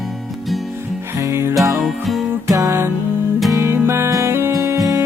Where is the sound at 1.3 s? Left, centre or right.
Right.